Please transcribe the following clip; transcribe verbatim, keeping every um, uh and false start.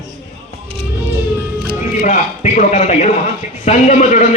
ತೆಗೆದುಕೊಂಡು ಹೋಗ್ತಾರಂತ ಎರಡು ಮಹಾನ್ ಸಂಗಮದೊಡನೆ.